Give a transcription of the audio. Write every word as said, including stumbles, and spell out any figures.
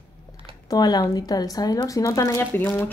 Toda la ondita del Sailor. Si notan, ella pidió mucho.